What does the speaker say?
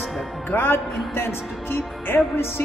That God intends to keep every